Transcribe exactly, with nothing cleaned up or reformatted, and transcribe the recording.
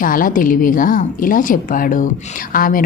చాలా తెలివిగా ఇలా చెప్పాడు. ఆమె.